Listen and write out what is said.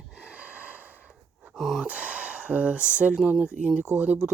От. Сильно і нікого не буду.